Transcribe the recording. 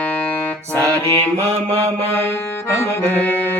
सा रे मा मा मा प म ग।